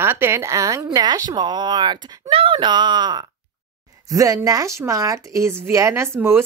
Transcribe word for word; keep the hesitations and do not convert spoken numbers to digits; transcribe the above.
Natin ang Naschmarkt. Now na! The Naschmarkt is Vienna's most